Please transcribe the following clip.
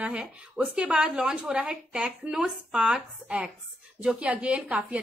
है। उसके बाद लॉन्च हो रहा है Tecno sparks x, जो कि अगेन काफी।